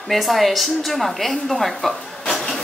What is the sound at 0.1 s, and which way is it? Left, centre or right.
A woman's voice, centre.